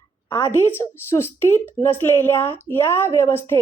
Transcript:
आधीच सुस्थितीत नसलेल्या या व्यवस्थेत.